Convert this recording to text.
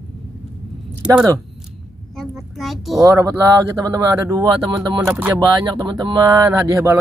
Dapat tuh? Dapat lagi. Oh, dapat lagi teman-teman. Ada dua teman-teman, dapatnya banyak teman-teman. Hadiah balon.